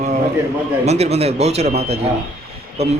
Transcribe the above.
મંદિર બંધાયું બહુચર માતાજીનું. તો.